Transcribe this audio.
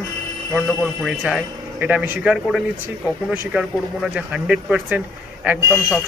গণ্ডগোল হয়ে যায়, এটা আমি স্বীকার করে নিচ্ছি। কখনো স্বীকার করবো না যে 100% একদম সব।